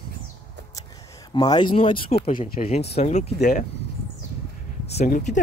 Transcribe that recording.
Mas não é desculpa, gente. A gente sangra o que der. Sangra o que der.